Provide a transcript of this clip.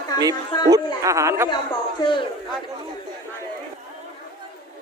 มีบูธอาหารครับ ไม่ยอมบอกชื่อ